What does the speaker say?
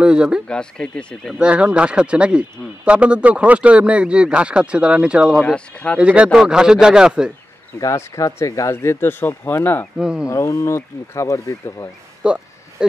হয়ে যাবে। ঘাস খাইতেছে। তো এখন ঘাস খাচ্ছে নাকি? তো আপনাদের তো খরচটা এমনি যে ঘাস খাচ্ছে তারা ন্যাচারাল ভাবে, এই জায়গায় তো ঘাসের জায়গা আছে, ঘাস খাচ্ছে, ঘাস দিয়ে তো সব হয় না, আর অন্য খাবার দিতে হয়। তো।